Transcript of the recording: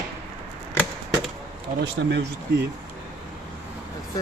Araçta mevcut değil.